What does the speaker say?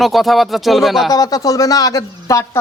কোনো কথাবার্তা চলবে না। কথাবার্তা চলবে না, আগে দাঁতটা।